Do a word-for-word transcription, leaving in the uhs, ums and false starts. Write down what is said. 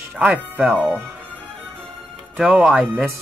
I fell. Though I missed.